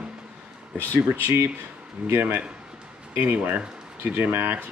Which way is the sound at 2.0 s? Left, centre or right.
Right.